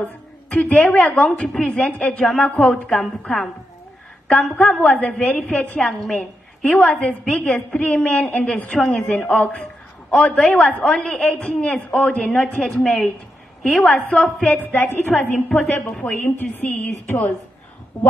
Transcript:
Today we are going to present a drama called Gambukambu. Gambukambu was a very fat young man. He was as big as three men and as strong as an ox. Although he was only 18 years old and not yet married, he was so fat that it was impossible for him to see his toes.